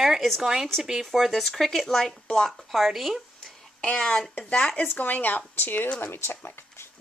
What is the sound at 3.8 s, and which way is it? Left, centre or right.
Speech, left.